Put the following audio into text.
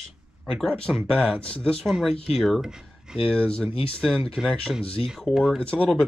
I grabbed some bats. This one right here is an East End Connection ZCore. It's a little bit